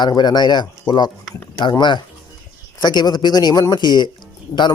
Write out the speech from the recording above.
ดันเข้าไปด้านในเด้อปลดล็อกดันเข้ามา สังเกตว่าสปริงตัวนี้มันที่ดัน